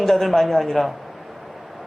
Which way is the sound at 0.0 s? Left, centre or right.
Centre.